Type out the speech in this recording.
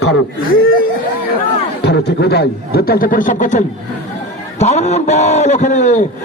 ফারুক, ফারুক থেকে উদয় দুর্দান্ত পরিশ্রম করছেন, দারুণ বল ওখানে।